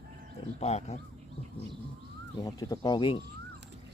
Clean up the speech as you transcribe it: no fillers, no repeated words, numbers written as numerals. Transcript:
เต็มปากครับ นี่ครับชุดตะกร้อวิ่ง